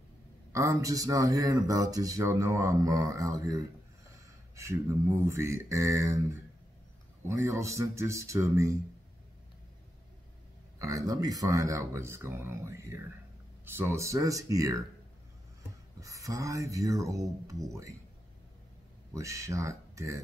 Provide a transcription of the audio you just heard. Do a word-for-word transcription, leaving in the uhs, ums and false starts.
I'm just now hearing about this. Y'all know I'm uh, out here shooting a movie, and one of y'all sent this to me. All right, let me find out what's going on here. So it says here, a five-year-old boy was shot dead.